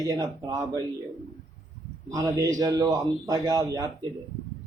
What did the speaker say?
తగిన ప్రాబల్యం. మన దేశంలో అంతగా వ్యాప్తి లేదు.